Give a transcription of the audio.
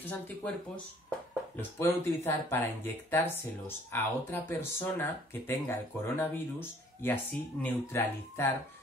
Estos anticuerpos los pueden utilizar para inyectárselos a otra persona que tenga el coronavirus y así neutralizar